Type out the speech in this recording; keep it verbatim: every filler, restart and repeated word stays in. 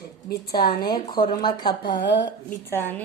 Bir tane koruma kapağı, bir tane.